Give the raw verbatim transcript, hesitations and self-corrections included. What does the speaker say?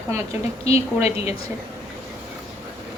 আমার জন্য কি করে দিয়েছে।